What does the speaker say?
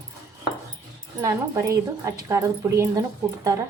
ನಾನು ಬರೀ ಇದು ಅಚ್ಚ ಖಾರದ ಪುಡಿಯಿಂದನೂ ಕುಟ್ತಾರೆ.